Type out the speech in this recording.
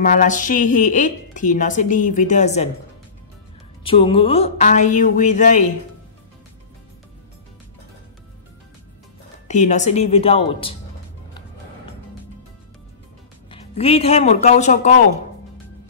Mà là she, he, it thì nó sẽ đi với doesn't. Chủ ngữ I, you, we, they thì nó sẽ đi với don't. Ghi thêm một câu cho cô.